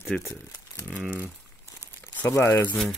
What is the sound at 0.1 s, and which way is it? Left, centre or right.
Speech, centre.